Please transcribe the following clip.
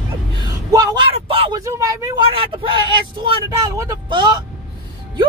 Well, why the fuck would you make me want to have to pay an extra $200? What the fuck? You